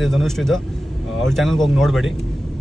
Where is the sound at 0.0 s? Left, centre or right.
Centre.